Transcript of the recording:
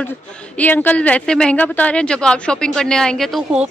ये अंकल वैसे महंगा बता रहे हैं, जब आप शॉपिंग करने आएंगे तो होप।